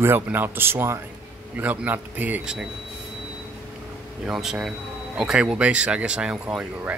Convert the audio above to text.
You helping out the swine. You helping out the pigs, nigga. You know what I'm saying? Okay, well, basically, I guess I am calling you a rat.